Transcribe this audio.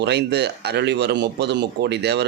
உறைந்து அருளி வரும் 30 முக்கோடி தேவர்.